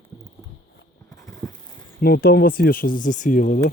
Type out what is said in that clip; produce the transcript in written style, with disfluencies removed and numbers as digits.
Ну, там у вас є що засіяло, да?